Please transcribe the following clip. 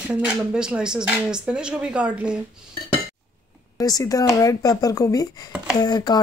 लंबे स्लाइसेस में स्पिनच को भी काट लें। इसी तरह रेड पेपर को भी काट।